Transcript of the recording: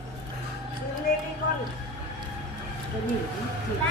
Lên đi con.